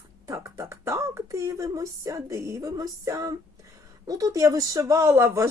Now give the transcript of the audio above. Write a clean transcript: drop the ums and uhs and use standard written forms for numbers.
Так, дивимося, дивимося. Ну, тут я вишивала.